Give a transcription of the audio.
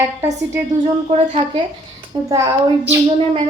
একটা সিটে দুজন করে থাকে, তা ওই দুজনে।